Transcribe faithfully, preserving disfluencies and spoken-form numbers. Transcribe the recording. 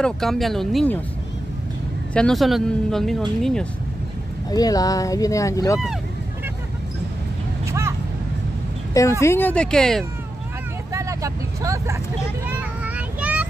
Pero cambian los niños. O sea, no son los, los mismos niños. Ahí viene, la, ahí viene Angie. En fin, es de que... Aquí está la caprichosa.